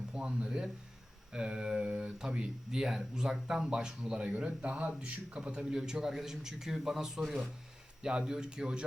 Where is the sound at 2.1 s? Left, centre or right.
Centre.